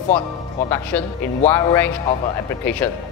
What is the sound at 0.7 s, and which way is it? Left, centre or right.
Speech, centre.